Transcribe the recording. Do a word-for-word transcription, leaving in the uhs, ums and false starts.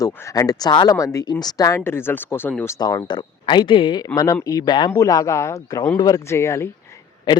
And చాలామంది instant results కోసం చూస్తూ ఉంటారు. అయితే మనం ఈ బ్యాంబూ లాగా గ్రౌండ్ వర్క్ చేయాలి. ఎట్.